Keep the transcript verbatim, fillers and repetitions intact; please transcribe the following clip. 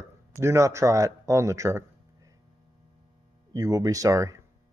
Do not try it on the truck. You will be sorry.